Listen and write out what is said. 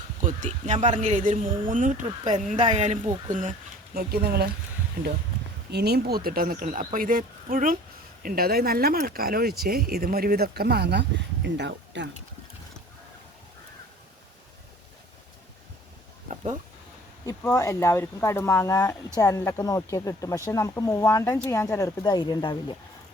കൊത്തി. ഞാൻ പറഞ്ഞില്ലേ ഇതൊരു 3 ട്രിപ്പ് എന്തായാലും പൂക്കുന്നു. നോക്കി നിങ്ങൾ ഉണ്ടോ, ഇനിയും പൂത്തിട്ടാണ് നിൽക്കുന്നത്. അപ്പോൾ ഇതെപ്പോഴും ഉണ്ട്. അതായത് നല്ല മഴക്കാലം ഒഴിച്ച് ഇതും ഒരുവിധമൊക്കെ മാങ്ങ ഉണ്ടാവും കേട്ടോ. അപ്പോൾ ഇപ്പോൾ എല്ലാവർക്കും കടുമാങ്ങ ചാനലൊക്കെ നോക്കിയാൽ കിട്ടും. പക്ഷേ നമുക്ക് മൂവാണ്ടൻ ചെയ്യാൻ ചിലർക്ക് ധൈര്യം ഉണ്ടാവില്ല.